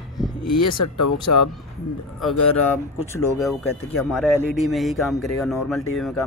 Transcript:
ये set top box आप अगर आप कुछ लोग हैं वो कहते हैं कि हमारा LED में ही काम करेगा, नॉर्मल टीवी में काम।